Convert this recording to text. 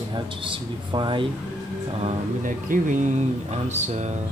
How to simplify Mina giving answer.